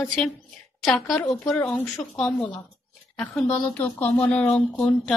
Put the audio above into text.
আছে চাকার ওপরের অংশ কমলা। এখন বলো তো কমলা রং কোনটা?